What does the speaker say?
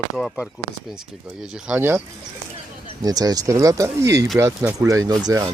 Dookoła Parku Wyspiańskiego jedzie Hania, niecałe 4 lata, i jej brat na hulajnodze.